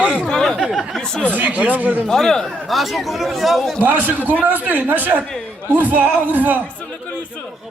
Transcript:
Başık kumrastı, Neşet. Urfa, Urfa.